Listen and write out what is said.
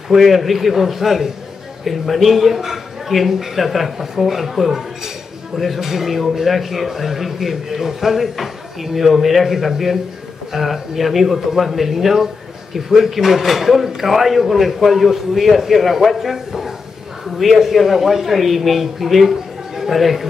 Fue Enrique González, el Manilla, quien la traspasó al pueblo. Por eso que mi homenaje a Enrique González y mi homenaje también a mi amigo Tomás Melinao, que fue el que me prestó el caballo con el cual yo subí a Sierra Huacha y me inspiré para escribir.